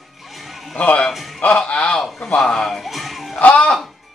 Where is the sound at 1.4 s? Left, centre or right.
Left.